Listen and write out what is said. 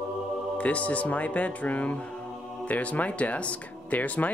This is my bedroom. There's my desk. There's my